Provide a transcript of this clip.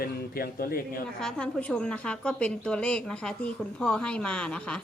เป็นเพียงตัวเลขแนว นะคะ ท่านผู้ชมนะคะก็เป็นตัวเลขนะคะที่คุณพ่อให้มานะคะ